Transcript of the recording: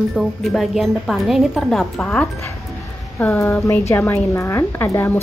Untuk di bagian depannya ini terdapat meja mainan, ada.